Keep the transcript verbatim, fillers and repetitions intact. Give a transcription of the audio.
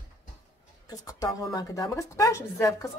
كتقطعوهم هكذا، ما كتقطعوش بزاف.